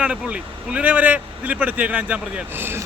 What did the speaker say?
പുള്ളിയുടെ വരെ ഇതിൽ പെടുത്തിയേക്കണം അഞ്ചാം പ്രതിയായിട്ട്.